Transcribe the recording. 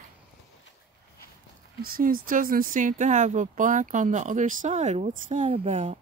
You see, it doesn't seem to have a black on the other side. What's that about?